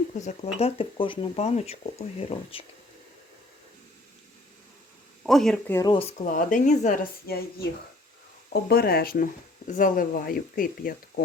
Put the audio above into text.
Закладати в кожну баночку огірочки. Огірки розкладені. Зараз я їх обережно заливаю кип'ятком.